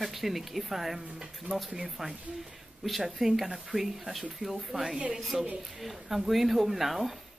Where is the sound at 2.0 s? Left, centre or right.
Centre.